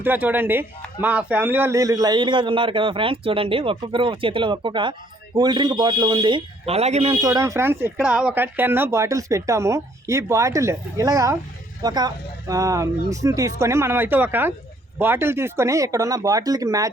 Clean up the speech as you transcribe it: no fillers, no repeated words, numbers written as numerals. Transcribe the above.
చూడండి, మా ఫ్యామిలీ వాళ్ళు వీళ్ళు లైన్గా ఉన్నారు కదా ఫ్రెండ్స్. చూడండి, ఒక్కొక్కరు చేతిలో ఒక్కొక్క cool drink bottle ఉంది. అలాగే మేము చూడండి ఫ్రెండ్స్, ఇక్కడ ఒక 10 బాటిల్స్ పెట్టాము. ఈ బాటిల్ ఇలాగా ఒక మిషన్ తీసుకొని మనం అయితే ఒక బాటిల్ తీసుకొని ఇక్కడ ఉన్న బాటిల్కి మ్యాచ్.